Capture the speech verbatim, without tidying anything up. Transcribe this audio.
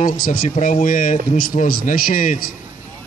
Se připravuje družstvo z Nešic.